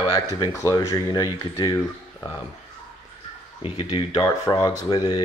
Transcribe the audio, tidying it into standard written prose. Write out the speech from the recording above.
Bioactive enclosure, you know, you could do dart frogs with it.